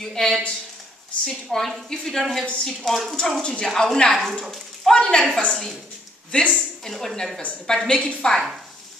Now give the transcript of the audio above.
You add seed oil. If you don't have seed oil, uthole ukuthi nje awunalutho. Ordinary Vaseline. This and ordinary Vaseline, but make it fine.